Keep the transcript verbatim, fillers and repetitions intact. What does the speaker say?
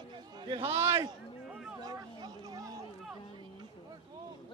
Get high.